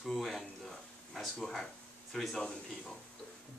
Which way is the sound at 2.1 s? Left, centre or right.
Centre.